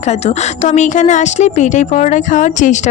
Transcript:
বিখ্যাত। তো আমি এখানে আসলে পেটাই পরোটা খাওয়ার চেষ্টা।